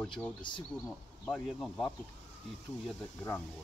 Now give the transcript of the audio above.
Dođe ovde sigurno bar jednom, dva put i tu jede granule.